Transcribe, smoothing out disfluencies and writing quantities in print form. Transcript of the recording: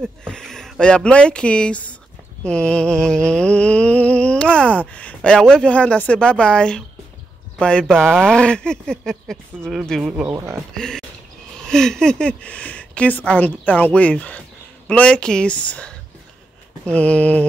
Oh yeah, blow a kiss. Mwah. Oh yeah, wave your hand and say bye-bye. Bye-bye. Kiss and wave. Blow a kiss.